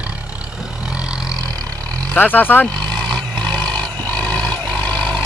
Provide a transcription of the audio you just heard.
Saan?